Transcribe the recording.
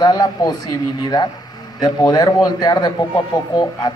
Da la posibilidad de poder voltear de poco a poco a